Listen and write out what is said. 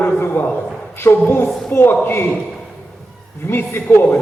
Розвивалася, щоб був спокій в місті Ковель.